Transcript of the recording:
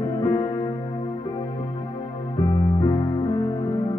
(no speech)